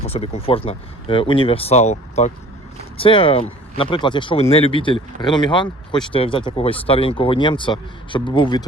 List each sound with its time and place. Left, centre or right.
0.0 s speech: centre